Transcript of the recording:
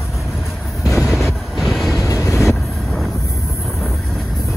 (no speech)